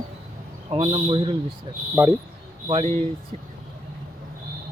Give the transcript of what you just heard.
আমার নাম মহিরুল বিশ্বাস। বাড়ি? বাড়ি।